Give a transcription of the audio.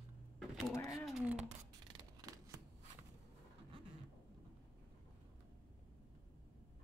Wow.